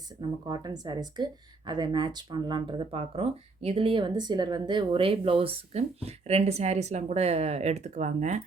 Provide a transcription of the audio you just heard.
நம்ம காட்டன் சாரீஸ்க்கு அதை மேட்ச் பண்ணலான்றதை பார்க்குறோம். இதுலேயே வந்து சிலர் வந்து ஒரே ப்ளவுஸுக்கு ரெண்டு சாரீஸ்லாம் கூட எடுத்துக்குவாங்க.